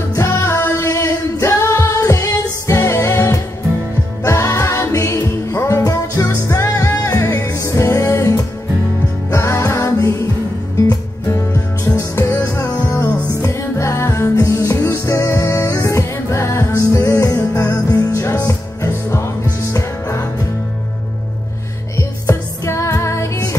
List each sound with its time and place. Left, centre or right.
0.2 s singing: left
4.2 s music: left
11.3 s music: left
13.4 s music: left
14.3 s music: left
21.9 s music: left